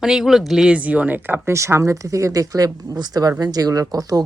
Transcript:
মানে এগুলো গ্লেজি অনেক, আপনি সামনে থেকে দেখলে বুঝতে পারবেন যেগুলোর কত।